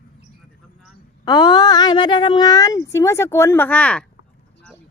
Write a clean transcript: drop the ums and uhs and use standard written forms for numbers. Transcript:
อ๋อ อ้ายมาได้ทำงาน สิเมือสกลบ่ค่ะ